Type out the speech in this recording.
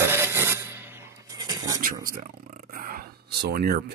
Let me turn this down a minute. So when you're